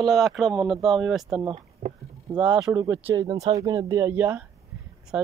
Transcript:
আক্রমণে তো আমি ব্যস্ত না, যা শুরু করছে এই দিন সাবি কিনে দিয়ে ইয়া।